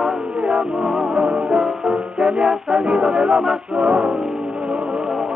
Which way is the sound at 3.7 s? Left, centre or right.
Right.